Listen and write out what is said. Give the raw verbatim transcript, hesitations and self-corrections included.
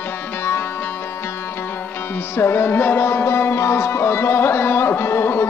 Sevenler aldanmaz paraya.